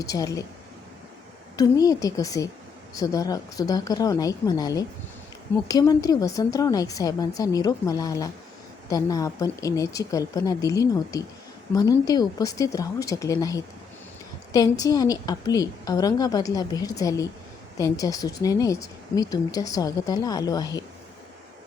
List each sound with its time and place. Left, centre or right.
0.0 s speech: centre
1.5 s speech: centre